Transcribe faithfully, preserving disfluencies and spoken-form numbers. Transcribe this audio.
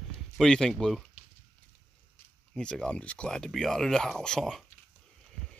What do you think, Blue? He's like, I'm just glad to be out of the house, huh?